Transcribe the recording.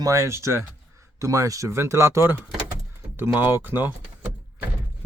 Tu ma jeszcze wentylator, tu ma okno.